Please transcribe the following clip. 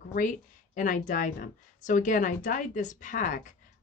Great, and I dye them. So again, I dyed this pack.